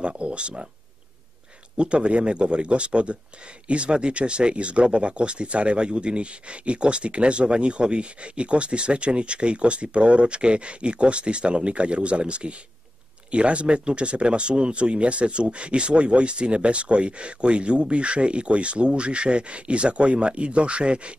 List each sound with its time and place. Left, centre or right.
0.0 s speech: right
1.8 s speech: right